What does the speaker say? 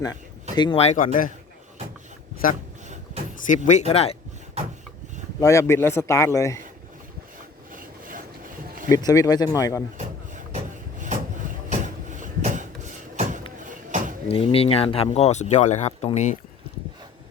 น่ะทิ้งไว้ก่อนเด้อ สัก10 วิก็ได้ เราจะบิดแล้วสตาร์ทเลย บิดสวิตช์ไว้สักหน่อยก่อน นี่มีงานทำก็สุดยอดเลยครับ ตรงนี้